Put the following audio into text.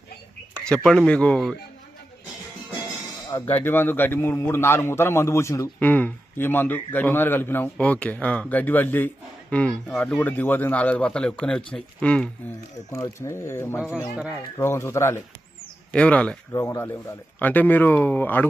చెప్పండి మీకు. ఆ గడ్డి మందు, గడ్డి మూడు మూడు నాలుగు మూతల మందు పోసిండు. ఈ మందు గడ్డి మందులు కలిపినాం. ఓకే. గడ్డి వడ్డీ అడ్డు కూడా దిగుబడి నాలుగైదు బత్తాలు ఎక్కువనే వచ్చినాయి. ఎక్కువనే వచ్చినాయి, మంచిగానే ఉన్నాయి. రోగం సూత రాలే. ఏం రాలే? రోగం రాలే, ఏం రాలే. అంటే మీరు అడుగు.